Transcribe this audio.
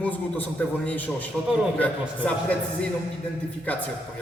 Mózgu to są te wolniejsze ośrodki, Warunki które za atmosferyczne. precyzyjną identyfikację odpowiadają.